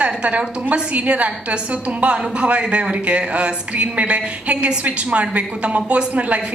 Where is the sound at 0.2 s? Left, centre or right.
Right.